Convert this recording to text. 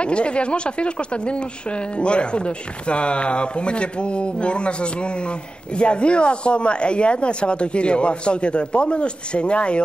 Και σχεδιασμός αφίσας Κωνσταντίνος Φούντος. Θα πούμε και πού μπορούν να σας δουν. Για δύο ακόμα, για ένα Σαββατοκύριακο αυτό και το επόμενο, στις 9 η